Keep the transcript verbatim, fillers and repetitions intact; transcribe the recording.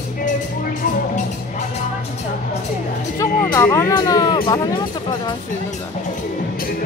이쪽으로 나가면은 마산이마트까지 갈 수 있는데.